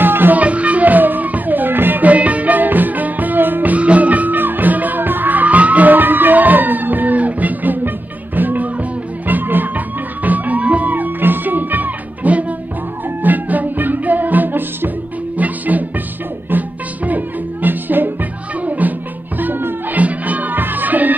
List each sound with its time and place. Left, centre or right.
0.0 s music: right
0.4 s music: right
3.7 s music: right
15.3 s music: right